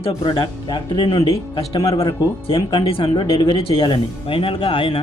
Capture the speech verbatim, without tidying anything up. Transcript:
Product factory నుండి customer వరకు same condition లో డెలివరీ చేయాలని. ఫైనల్ గా ఆయన.